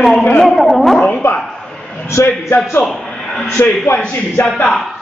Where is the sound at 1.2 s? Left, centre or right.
Left.